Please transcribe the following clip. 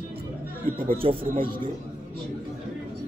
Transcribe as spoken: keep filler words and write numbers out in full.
Lipa batia fromage te.